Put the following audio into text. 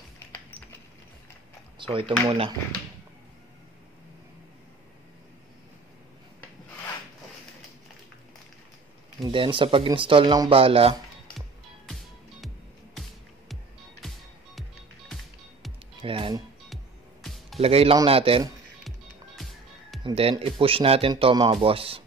So ito muna. And then sa pag-install ng bala, ayan, lagay lang natin. And then i-push natin to mga boss.